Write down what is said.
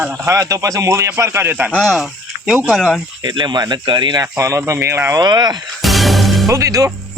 હા, તો પછી હું વેપાર કર્યો તાન. હા, એવું કરવાનું. એટલે મને કરી નાખવાનો તો મેળ આવો. શું કીધું?